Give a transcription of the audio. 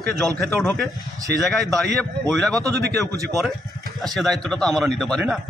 জল খেতেও ঢোকে, সেই জায়গায় দাঁড়িয়ে বহিরাগত যদি কেউ কিছু করে, সে দায়িত্বটা তো আমরা নিতে পারি না।